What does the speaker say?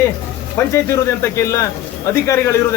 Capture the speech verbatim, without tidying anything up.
ಪಂಚಾಯತ್ ಇರೋದು ಎಂತಕ್ಕಿಲ್ಲ, ಅಧಿಕಾರಿಗಳು ಇರೋದು.